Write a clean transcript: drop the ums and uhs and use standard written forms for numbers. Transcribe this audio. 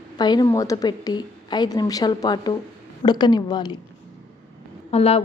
పైన మూత పెట్టి 5 నిమిషాల పాటు ఉడకనివ్వాలి. అలా.